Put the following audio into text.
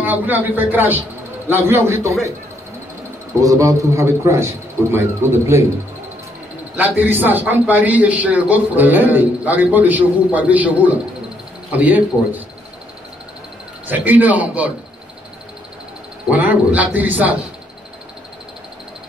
On a voulu faire crash. L'avion a voulu tomber. I was about to have a crash with the plane. L'atterrissage entre Paris et chez votre The landing. L'aéroport de chez vous, Paris chez vous là. At the airport, C'est une heure en vol. 1 hour. L'atterrissage.